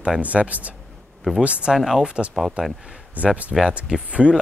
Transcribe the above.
Dein Selbstbewusstsein auf, das baut dein Selbstwertgefühl.